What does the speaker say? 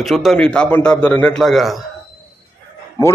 చూద్దాం ఈ top and top ధర నిన్నట్లాగా.